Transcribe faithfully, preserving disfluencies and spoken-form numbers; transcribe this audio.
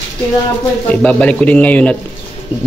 Kailangan po Ibabalik ko din ngayon at.